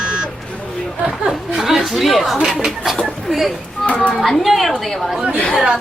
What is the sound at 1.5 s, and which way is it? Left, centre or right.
Speech, centre.